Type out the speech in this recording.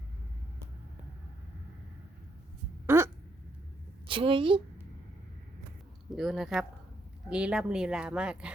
เฉย ดูนะครับ ลีล่ำลีลามาก